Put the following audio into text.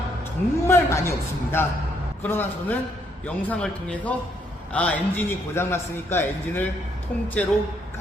정말 많이 없습니다. 그러나 저는 영상을 통해서 아, 엔진이 고장났으니까 엔진을 통째로.